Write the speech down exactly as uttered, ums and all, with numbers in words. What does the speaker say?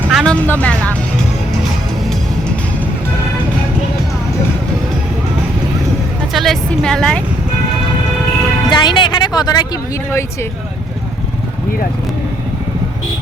আনন্দ মেলা। চলে এসেছি মেলায়। জানি না এখানে কতটা কি ভিড় হয়েছে। ভিড় আছে।